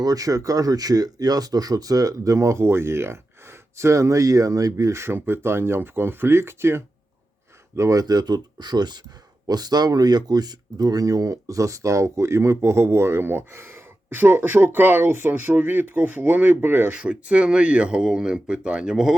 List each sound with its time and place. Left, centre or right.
0.0 s speech: right
7.8 s speech: right
9.5 s speech: right
16.9 s speech: centre